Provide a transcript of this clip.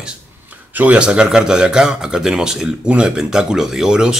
Yo voy a sacar cartas de acá. Acá tenemos el 1 de pentáculos de oros.